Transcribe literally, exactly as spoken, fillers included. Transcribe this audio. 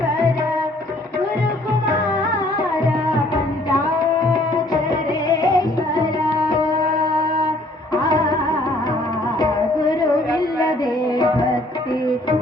ಗುರುಕುಮಾರ ಪಂಚಾಕ್ಷರೇಶ್ವರ. ಆ ಗುರುವಿಲ್ಲದೆ ಭಕ್ತಿ.